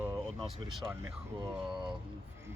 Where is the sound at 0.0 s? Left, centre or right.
Centre.